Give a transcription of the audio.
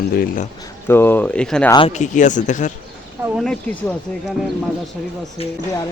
আলহামদুলিল্লাহ। তো এখানে আর কি কি আছে দেখার? আর অনেক কিছু আছে এখানে, মাজার শরীফ আছে। যে।